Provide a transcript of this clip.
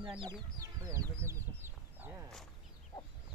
जाने रे? खै हेलमेट ल्याउनु छ। यहाँ।